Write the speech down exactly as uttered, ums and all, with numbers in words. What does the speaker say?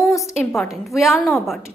Most important, we all know about it.